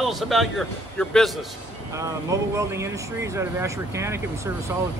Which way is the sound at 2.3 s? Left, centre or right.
Centre.